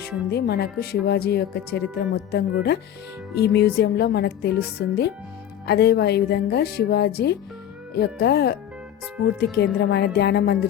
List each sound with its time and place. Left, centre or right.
0.3 s speech: left
9.8 s speech: left